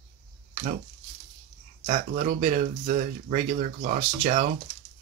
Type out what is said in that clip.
Nope. That little bit of the regular gloss gel.